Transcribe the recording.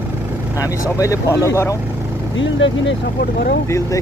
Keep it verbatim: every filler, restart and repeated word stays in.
हामी सबैले फलो गरौँ, दिलदेखि नै सपोर्ट गरौँ। दिलदेखि।